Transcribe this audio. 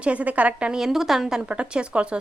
చేసేది కరెక్ట్ అని ఎందుకు తను తను ప్రొటెక్ట్ చేసుకోవాల్సి.